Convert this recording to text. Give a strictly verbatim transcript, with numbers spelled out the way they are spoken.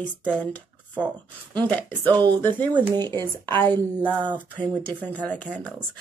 Stand for. Okay, so the thing with me is I love praying with different color candles.